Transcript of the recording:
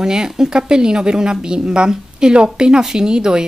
Un cappellino per una bimba e l'ho appena finito e